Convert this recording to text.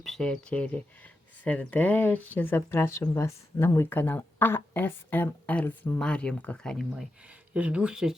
Przyjaciele, serdecznie zapraszam Was na mój kanał ASMR z Marią, kochani moi. Już dłuższy